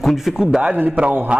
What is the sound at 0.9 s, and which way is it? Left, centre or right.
Speech, right.